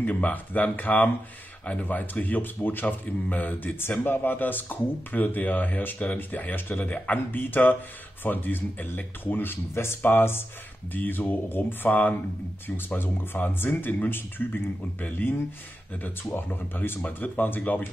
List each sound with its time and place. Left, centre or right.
0.0 s a man's voice: left
12.6 s speech: left
15.0 s a man's voice: left